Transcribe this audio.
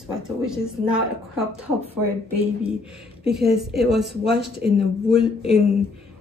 Sweater, which is now a crop top for a baby because it was washed in the wool in.